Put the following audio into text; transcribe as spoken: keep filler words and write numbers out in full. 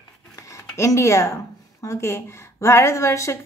India. Okay, Bharatvarsha.